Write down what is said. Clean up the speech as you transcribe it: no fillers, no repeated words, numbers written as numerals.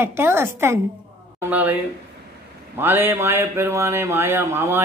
వస్తాను. ఉండాలి. మాలే మాయ పెరుమానే మాయా మామాయ.